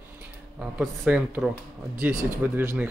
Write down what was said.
По центру 10 выдвижных.